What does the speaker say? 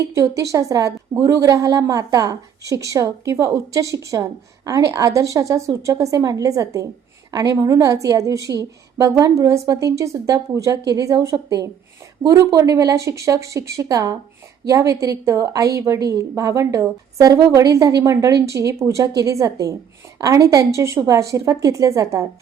ज्योतिषशास्त्रात गुरुग्रहाला माता, शिक्षक किंवा उच्च शिक्षण आणि आदर्शाचा सूचक असे मानले जाते आणि म्हणूनच या दिवशी भगवान बृहस्पतींची सुद्धा पूजा केली जाऊ शकते. गुरुपौर्णिमेला शिक्षक, शिक्षिका या व्यतिरिक्त आई, वडील, भावंड, सर्व वडीलधारी मंडळींची पूजा केली जाते आणि त्यांचे शुभ आशीर्वाद घेतले जातात.